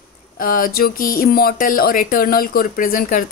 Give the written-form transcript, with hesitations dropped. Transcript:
जो कि इमॉर्टल और एटर्नल को रिप्रेजेंट करता।